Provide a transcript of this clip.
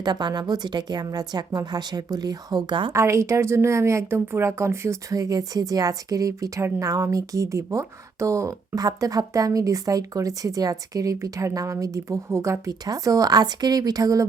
বানাবো, যেটাকে আমরা চাকমা ভাষায় বলি হোগা। আর এইটার জন্য আমি একদম পুরা কনফিউজড হয়ে গেছি যে আজকের এই পিঠার নাম আমি কি দিব। তো ভাবতে ভাবতে আমি ডিসাইড করেছি যে আজকের এই পিঠার নাম আমি দিব হোগা পিঠা। তো আজকের এই পিঠাগুলো